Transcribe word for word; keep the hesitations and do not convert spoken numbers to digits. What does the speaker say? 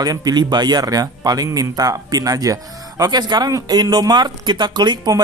Kalian pilih bayar ya, paling minta PIN aja. Oke, sekarang Indomart kita klik pembayaran.